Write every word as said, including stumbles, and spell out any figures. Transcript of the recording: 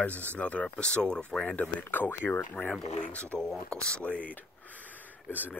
This is another episode of Random Incoherent Ramblings with old Uncle Slade. Isn't